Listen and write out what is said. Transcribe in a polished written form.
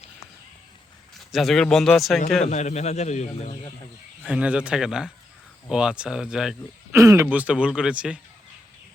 জাদুঘর বন্ধ আছে আঙ্কেল? ম্যানেজার থাকে না? ও আচ্ছা, যাই, বুঝতে ভুল করেছি।